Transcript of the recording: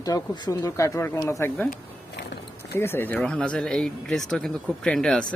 এটাও খুব সুন্দর কাটওয়ার্ক ওড়না থাকবে, ঠিক আছে। এই যে রহনাজের এই ড্রেসটাও কিন্তু খুব ট্রেন্ডে আছে।